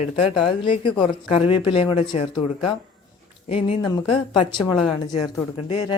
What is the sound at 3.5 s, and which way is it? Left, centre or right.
Speech, left.